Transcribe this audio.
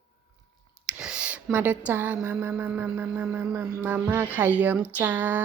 มาเด้อจ้า มา มา มา มาม่าไข่เยิ้มจ้า